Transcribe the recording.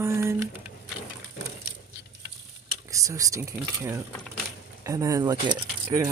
So stinking cute. And then look at, you're gonna